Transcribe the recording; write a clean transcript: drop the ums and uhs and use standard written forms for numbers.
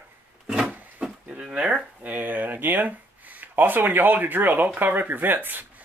Get it in there, and again, also when you hold your drill, don't cover up your vents.